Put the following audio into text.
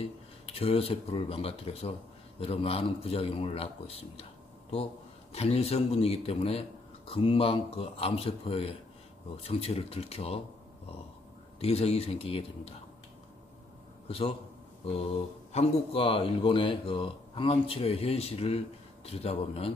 조혈세포를 망가뜨려서 여러 많은 부작용을 낳고 있습니다. 또 단일 성분이기 때문에 금방 그 암세포의 정체를 들켜 내성이 생기게 됩니다. 그래서 한국과 일본의 그 항암치료의 현실을 들여다보면.